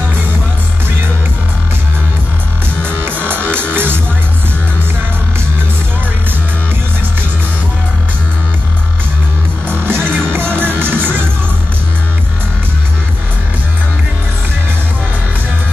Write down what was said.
Me what's real. There's lights and sound and stories. Music's just a part. Yeah, you wanted the truth, and then you said you wanted proof.